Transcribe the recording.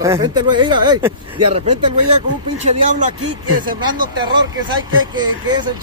Repente el güey, mira, ey, de repente el güey ya con un pinche diablo aquí que sembrando terror, que sabe que es el.